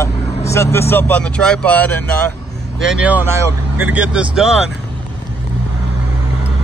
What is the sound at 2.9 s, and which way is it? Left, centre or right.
Speech, centre.